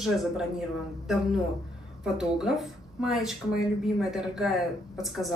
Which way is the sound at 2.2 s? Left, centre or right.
Centre.